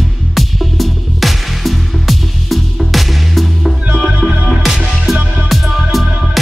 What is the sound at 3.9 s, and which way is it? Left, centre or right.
Music, centre.